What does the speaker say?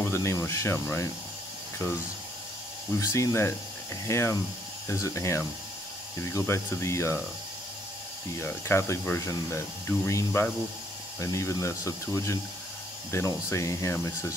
Over the name of Shem, right? Because we've seen that Ham isn't Ham. If you go back to the Catholic version, that Douay Bible, and even the Septuagint, they don't say Ham, it says